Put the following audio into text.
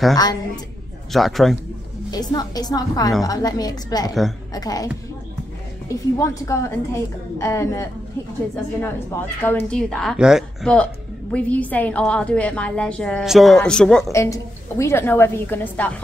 Okay. And is that a crime? It's not a crime, No. But let me explain. Okay. Okay. If you want to go and take pictures of the notice boards, go and do that. Yeah. But with you saying, oh, I'll do it at my leisure. So what? And we don't know whether you're going to start.